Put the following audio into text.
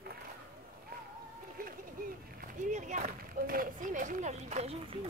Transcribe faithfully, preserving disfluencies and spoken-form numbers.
Et lui, regarde. Oh, mais c'est, imagine dans le livre de Gentil.